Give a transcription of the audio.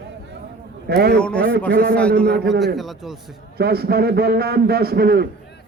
Yunus versus সাইদুলের মধ্যে খেলা চলছে। চশমারে বললাম 10 মিনিট।